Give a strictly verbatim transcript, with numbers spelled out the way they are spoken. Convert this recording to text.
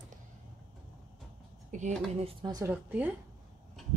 ये मैंने इस तरह से रख दिया है।